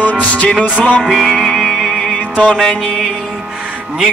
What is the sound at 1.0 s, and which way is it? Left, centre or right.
Music, centre.